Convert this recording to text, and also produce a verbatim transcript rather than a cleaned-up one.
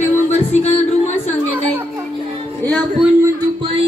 Membersihkan rumah sang nenek, ia pun menjumpai.